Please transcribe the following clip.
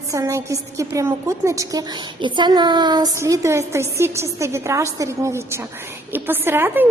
На якісь такі прямокутнички, і це наслідує той сітчастий вітраж середньовіччя. І посередині.